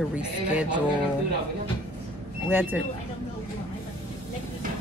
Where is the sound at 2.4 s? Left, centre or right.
Centre.